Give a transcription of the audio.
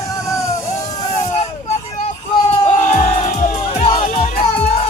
Ganpati Bappa!